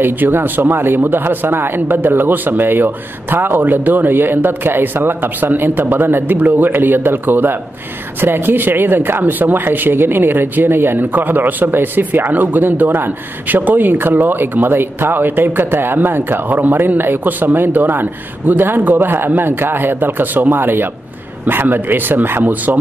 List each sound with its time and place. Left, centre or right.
0.0 s a man's voice: right